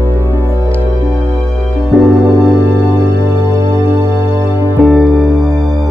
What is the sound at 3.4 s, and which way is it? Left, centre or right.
Music, right.